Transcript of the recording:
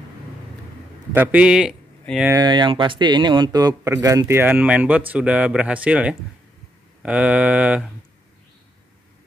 Tapi ya, yang pasti ini untuk pergantian mainboard sudah berhasil ya.